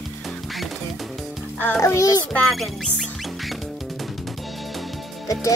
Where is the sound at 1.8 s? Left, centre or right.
Left.